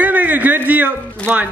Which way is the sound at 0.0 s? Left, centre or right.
Right.